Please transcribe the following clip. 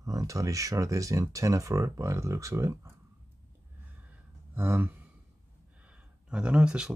I'm not entirely sure. There's the antenna for it by the looks of it. I don't know if this will